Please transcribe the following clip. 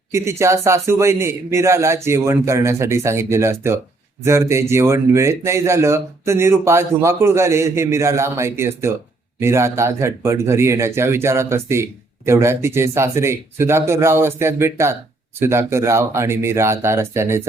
की तिच्या सासूबाईने मीराला जेवण करण्यासाठी सांगितलेलं असतं. जर ते जेवण वेळेत नाही झालं तर निरूपा धुमाकूळ घालेल हे मीराला माहिती असतं. मीरा आता झटपट घरी येण्याच्या विचारात असते. तेवढ्यात तिचे सासरे सुधाकर राव रस्त्यात भेटतात. सुधाकर राव आणि मीरा आता रस्त्याने.